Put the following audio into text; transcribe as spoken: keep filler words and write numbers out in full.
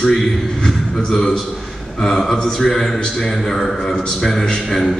Three of those. Uh, of the three I understand are um, Spanish and.